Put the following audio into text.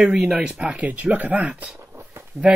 Very nice package. Look at that. Very